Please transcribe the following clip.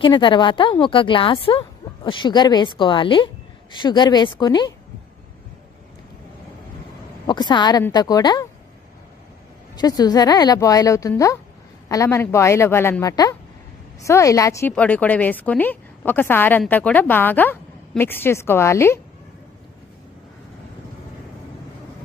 ఉడికిన తర్వాత ఒక గ్లాసు షుగర్ వేసుకోవాలి. షుగర్ వేసుకొని ఒకసారి అంతా కూడా చూసారా ఎలా బాయిల్ అవుతుందో, అలా మనకి బాయిల్ అవ్వాలన్నమాట. సో ఇలాచీ పొడి కూడా వేసుకొని ఒకసారి అంతా కూడా బాగా మిక్స్ చేసుకోవాలి.